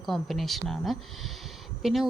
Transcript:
കോമ്പിനേഷനാണ്. പിന്നെ.